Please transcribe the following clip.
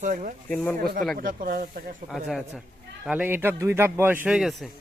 3 মণ গোস্ত লাগবে। 75,000 টাকা। আচ্ছা আচ্ছা, তাহলে এটা দুই দাঁত বয়স হয়ে গেছে।